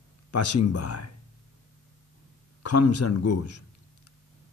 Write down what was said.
Passing by, comes and goes.